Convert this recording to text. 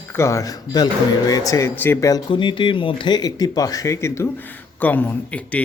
কার balcony রয়েছে, যে ব্যালকনিটির মধ্যে একটি পাশে কিন্তু কমন একটি।